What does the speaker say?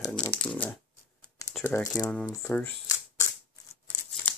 Ahead and open the Terrakion one first.